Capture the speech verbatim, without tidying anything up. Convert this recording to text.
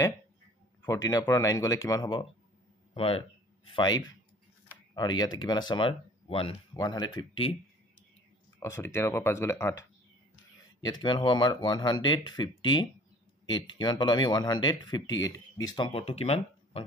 ফৰ্টিনৰ পৰা নাইন গ'লে কিমান হ'ব আমাৰ ফাইভ আৰু ইয়াতে কিমান আছে আমাৰ one one hundred fifty অঁ চৰি তেৰৰ পৰা পাঁচ গ'লে আঠ ইয়াত কিমান হ'ব আমাৰ one hundred fifty eight কিমান পালোঁ আমি one hundred fifty eight বিছতম পদটো কিমান?